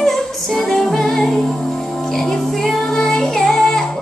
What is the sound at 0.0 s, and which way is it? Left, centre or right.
Music, centre.